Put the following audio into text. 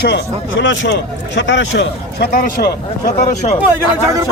1600, 1700, 1700, 1700।